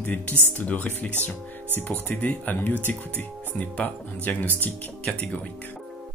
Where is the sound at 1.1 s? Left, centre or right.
Right.